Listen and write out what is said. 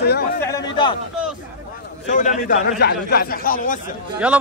وسع له ميدان، سوي له ميدان، ارجع له ارجع له. وسع. يلا.